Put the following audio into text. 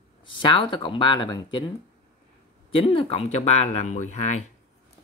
6 ta cộng 3 là bằng 9. 9 ta cộng cho 3 là 12.